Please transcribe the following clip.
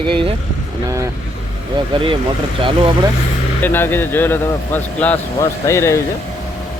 ગઈ છે અને હવે કરીએ મોટર ચાલુ આપણે. નાખી છે, જોઈ લો તમે, first class wash થઈ રહ્યું છે.